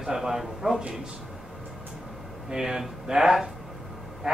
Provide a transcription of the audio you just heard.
Antiviral proteins, and that